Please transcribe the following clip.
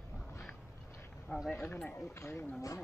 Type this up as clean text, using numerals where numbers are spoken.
Oh, they open at 8:30 in the morning.